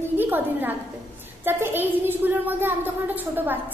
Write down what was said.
নিবি, কদিন রাখবে, যাতে এই জিনিসগুলোর মধ্যে আমি তখন একটা ছোট বাচ্চা।